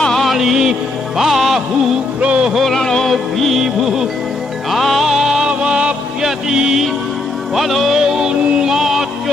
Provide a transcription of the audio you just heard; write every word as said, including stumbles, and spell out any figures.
বাহু প্রহরণ বিভু আবাপ্যতি বলোন্মোচ্য।